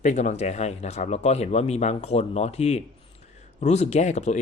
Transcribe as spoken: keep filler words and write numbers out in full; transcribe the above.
เป็นกำลังใจให้นะครับ แล้วก็เห็นว่ามีบางคนเนาะที่ รู้สึกแย่กับตัว